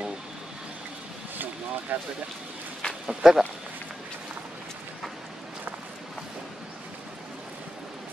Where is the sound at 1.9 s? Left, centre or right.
Right.